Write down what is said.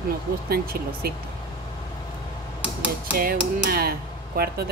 Nos gusta enchilosito. Le eché una cuarto de